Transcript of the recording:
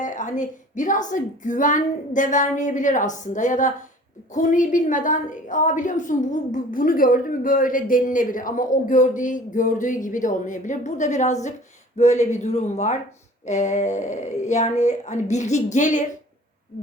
Hani biraz da güven de vermeyebilir aslında ya da konuyu bilmeden aa biliyor musun bunu gördüm böyle denilebilir ama o gördüğü gibi de olmayabilir. Burada birazcık böyle bir durum var. Yani hani bilgi gelir.